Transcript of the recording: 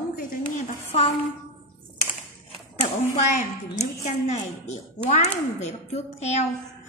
Khi tới nhà bác Phong tập ông Vàng thì thấy bức tranh này đẹp quá, mình về bắt chước theo.